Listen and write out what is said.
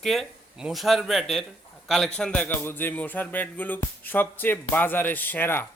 কে মশার ব্যাটের কালেকশন দেখাবো, যে মশার ব্যাটগুলো সবচেয়ে বাজারে সেরা।